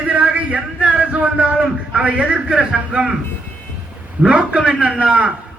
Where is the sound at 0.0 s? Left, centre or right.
Right.